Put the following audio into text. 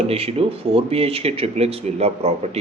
Furnished 4 BHK triplex villa property.